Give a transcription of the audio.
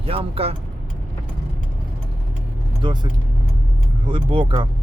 Ямка досить глибока.